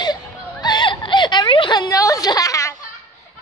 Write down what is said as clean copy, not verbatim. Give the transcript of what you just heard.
Everyone knows that.